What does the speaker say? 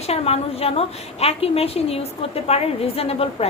মানুষ যেন একই মেশিন ইউজ করতে পারে রিজনেবল প্রাইস।